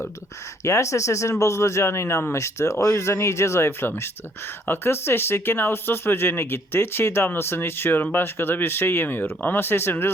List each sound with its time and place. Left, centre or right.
0.6 s speech: left